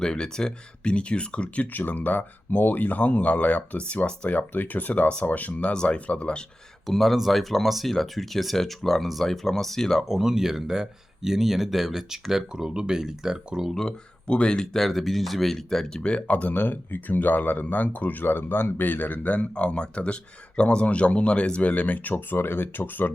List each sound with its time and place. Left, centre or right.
0.0 s speech: centre
1.6 s speech: left
4.3 s speech: left
5.7 s speech: left
6.8 s speech: centre
10.1 s speech: centre
12.5 s speech: centre
14.3 s speech: left
14.8 s speech: centre
16.0 s speech: left
18.9 s speech: left
19.4 s speech: left
21.7 s speech: left